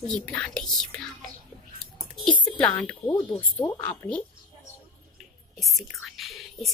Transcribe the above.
ये प्लांट है, ये प्लांट। इस प्लांट को दोस्तों आपने इससे करना है, इसे।